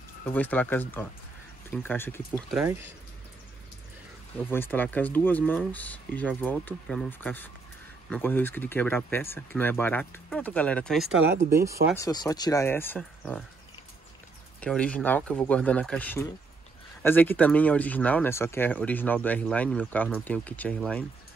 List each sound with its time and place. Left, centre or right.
0.3 s speech: centre
2.3 s speech: centre
4.5 s speech: centre
11.5 s speech: centre
12.0 s speech: centre
14.6 s speech: centre